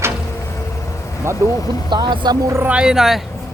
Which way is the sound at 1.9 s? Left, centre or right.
Right.